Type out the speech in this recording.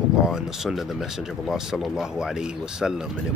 Allah and the Sunnah of the Messenger of Allah sallallahu alaihi wasallam. And it